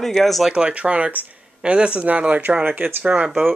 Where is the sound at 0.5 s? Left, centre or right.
Centre.